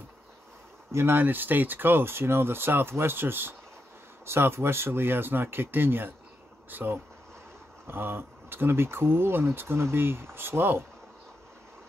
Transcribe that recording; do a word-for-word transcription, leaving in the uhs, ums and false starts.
United States coast. You know, the southwesters, southwesterly has not kicked in yet. So uh, it's gonna be cool and it's gonna be slow.